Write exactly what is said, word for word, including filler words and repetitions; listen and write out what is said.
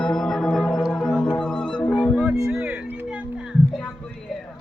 Молодці! Дякую.